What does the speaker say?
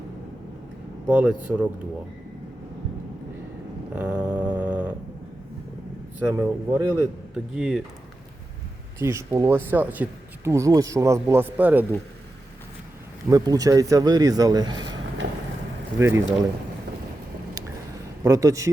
Палець 42. Це ми варили, тоді ті ж полуося, чи ту ж ось, що у нас була спереду, ми, виходить, вирізали, проточили.